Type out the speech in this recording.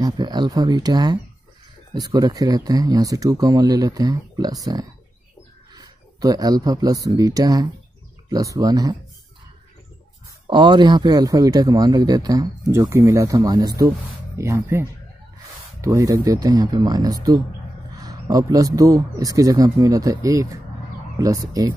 यहाँ पे alpha beta है, इसको रखे रहते हैं, यहाँ से 2 कॉमन ले लेते हैं, प्लस है तो alpha plus beta है, प्लस 1 है, और यहाँ पे अल्फ़ा बीटा का मान रख देते हैं जो कि मिला था -2 यहाँ पे, तो वही रख देते हैं यहाँ पे -2 और प्लस 2 इसके जगह पे मिला था 1 प्लस 1।